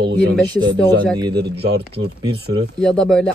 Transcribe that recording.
Olacaksın işte, 25 üstü olacak. Düzenli gelir, cart curt bir sürü. Ya da böyle.